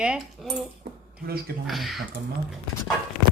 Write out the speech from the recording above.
응. 불러줄게, 방금 잠깐만.